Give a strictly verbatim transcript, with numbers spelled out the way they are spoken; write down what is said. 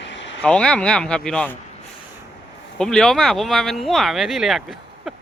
เขางามงามครับพี่น้อง ผมเหลียวมาผมว่ามันงัวแม่ที่แรก